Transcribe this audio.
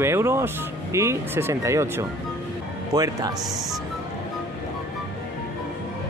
Euros y 68. Puertas.